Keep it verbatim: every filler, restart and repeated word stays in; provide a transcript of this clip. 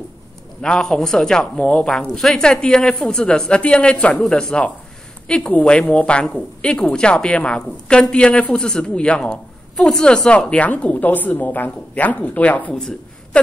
然后红色叫模板股。所以在 D N A 复制的呃 D N A 转录的时候，一股为模板股，一股叫编码股，跟 D N A 复制时不一样哦。复制的时候，两股都是模板股，两股都要复制。但